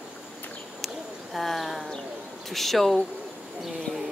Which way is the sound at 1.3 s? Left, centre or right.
Centre.